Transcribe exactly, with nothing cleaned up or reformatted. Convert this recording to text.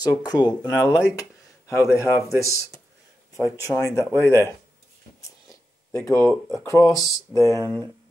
So cool. And I like how they have this, if I try that way there, they go across, then